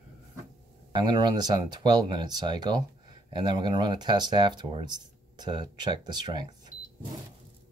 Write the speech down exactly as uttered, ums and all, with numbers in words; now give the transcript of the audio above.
I'm gonna run this on a twelve minute cycle, and then we're gonna run a test afterwards to check the strength.